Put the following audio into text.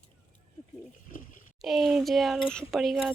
এই যে আরো সুপারি গাছ।